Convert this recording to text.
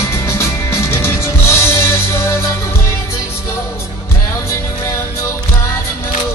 It's an ordinary story about the way things go. Round and around, nobody knows.